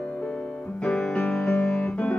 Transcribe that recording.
(no speech)